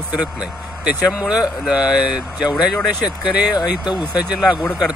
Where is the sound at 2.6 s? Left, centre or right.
Centre.